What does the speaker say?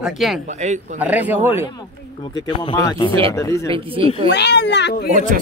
¿A quién? A Recio Julio. Como que qué mamá aquí se delicia. 25. 8.